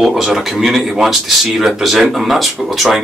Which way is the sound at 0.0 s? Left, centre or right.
Centre.